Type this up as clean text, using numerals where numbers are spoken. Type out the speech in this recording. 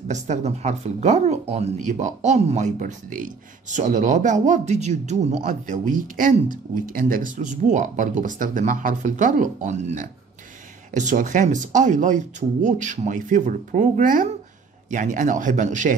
بستخدم حرف الجر on، يبقى on my birthday. السؤال الرابع، what did you do نقط the weekend؟ weekend أجازة الأسبوع، برضو بستخدم مع حرف الجر on. السؤال الخامس، I like to watch my favorite program، يعني أنا أحب أن أشاهد.